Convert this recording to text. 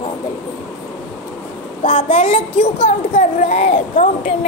पागल पागल क्यों काउंट कर रहा है? काउंट।